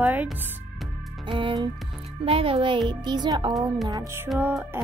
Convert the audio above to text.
And by the way, these are all natural.